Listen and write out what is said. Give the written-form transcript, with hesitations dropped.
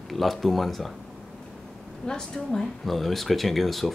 Last 2 months. Last 2 months? No, I'm scratching against the sofa.